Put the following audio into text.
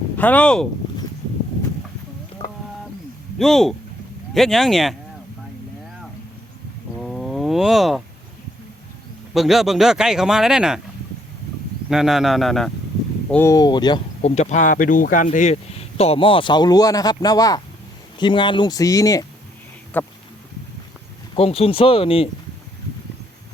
ฮัลโหล ยู เฮ็ดหยังเนี่ย โอ้ เบิ่งเด้อเบิ่งเด้อใกล้เข้ามาแล้วได้น่ะ น่ะน่ะน่ะน่ะน่ะโอ้เดี๋ยวผมจะพาไปดูการเทต่อหม้อเสารั้วนะครับนะว่า ทีมงานลุงศรีเนี่ย กับ กงซุนเซอร์นี่